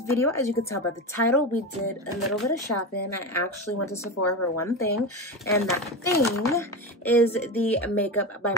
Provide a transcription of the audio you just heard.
Video, as you can tell by the title, we did a little bit of shopping. I actually went to Sephora for one thing, and that thing is the Makeup by